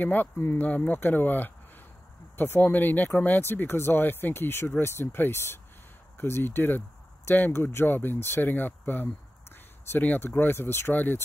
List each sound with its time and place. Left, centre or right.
0.0 s speech: left